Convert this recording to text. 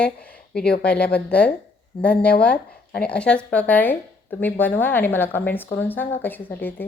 Video पाहिल्याबद्दल धन्यवाद आणि अशाच प्रकारे तुम्ही बनवा आणि मला कमेंट्स करून सांगा कशी झाली ते.